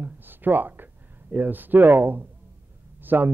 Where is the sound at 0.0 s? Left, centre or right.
Right.